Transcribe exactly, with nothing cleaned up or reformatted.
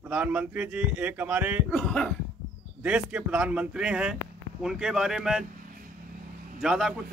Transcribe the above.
प्रधानमंत्री जी एक हमारे देश के प्रधानमंत्री हैं, उनके बारे में ज़्यादा कुछ।